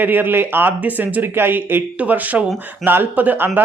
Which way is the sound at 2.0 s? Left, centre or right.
Right.